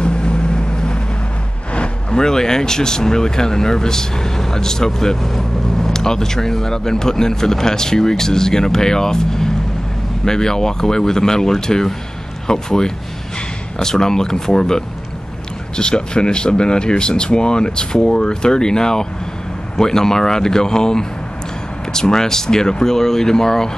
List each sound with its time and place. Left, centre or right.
0.0 s vehicle: left
1.7 s speech: left
15.8 s speech: left